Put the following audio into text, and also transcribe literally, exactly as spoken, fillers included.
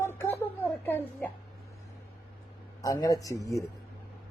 മറക്കാതൊന്നും ഇറക്കാനില്ല. അങ്ങനെ ചെയ്യരുത്.